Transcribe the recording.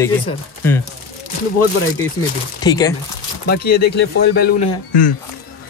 देखिए सर, इसमें बहुत वैरायटी इसमें भी। ठीक है। बाकी ये देख ले, फॉइल बैलून है।